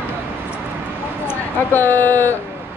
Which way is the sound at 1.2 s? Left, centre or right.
Left.